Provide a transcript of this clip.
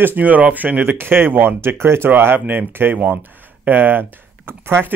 This newer option is the K1, the Decrater I have named K1, and practically.